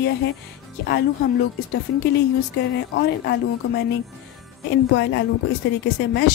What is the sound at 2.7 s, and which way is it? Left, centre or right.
Speech, left.